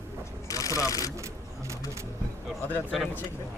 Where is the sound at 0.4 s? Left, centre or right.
Left.